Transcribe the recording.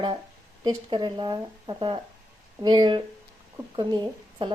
Taste करायला आता वेळ खूप कमी आहे. चला.